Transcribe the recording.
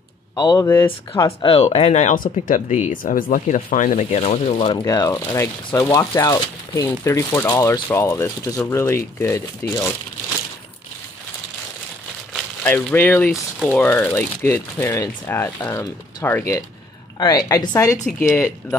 All of this cost, oh, and I also picked up these. I was lucky to find them again. I wasn't gonna let them go. So I walked out paying $34 for all of this, which is a really good deal. I rarely score like good clearance at Target. All right, I decided to get the